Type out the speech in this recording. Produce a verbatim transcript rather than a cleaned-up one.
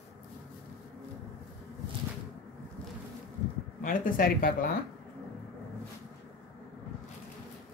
அடுத்த சாரீ பார்க்கலாம்.